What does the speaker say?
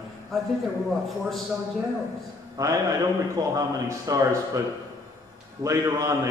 I think there were, what, four-star generals? I don't recall how many stars, but later on they